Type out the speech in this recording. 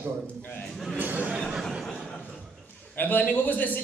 Gordon. Right. Right, but I mean, what was the